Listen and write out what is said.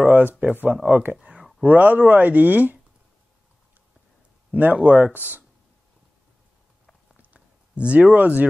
OSPF1. Okay. Router ID networks 00.